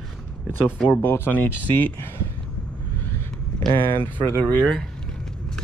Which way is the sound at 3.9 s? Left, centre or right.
Left.